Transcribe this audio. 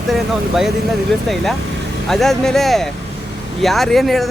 ಅನ್ನೋ ಒಂದು ಭಯದಿಂದ ನಿಲ್ಲಿಸ್ತಾ ಇಲ್ಲ. ಅದಾದಮೇಲೆ ಯಾರು ಏನು ಹೇಳಿದ್ರು.